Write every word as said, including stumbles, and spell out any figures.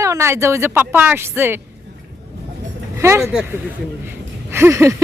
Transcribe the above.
নাই যে ওই যে পাপা আসছে। হ্যাঁ। দেখতে দিচ্ছি।